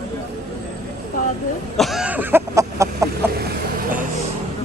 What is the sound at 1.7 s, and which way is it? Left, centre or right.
Speech, centre.